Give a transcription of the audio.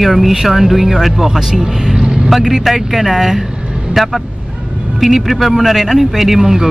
Your mission, doing your advocacy. Pag retired ka na, dapat piniprepare mo na rin ano yung pwede mong gawin.